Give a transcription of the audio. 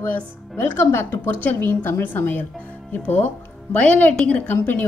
Welcome back to பொற்செல்வியின் Tamil சமையல். இப்போது பயோலைட்டிங்கிற company.